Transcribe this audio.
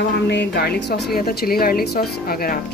अब हमने garlic sauce लिया था, chilli garlic sauce. अगर आपकी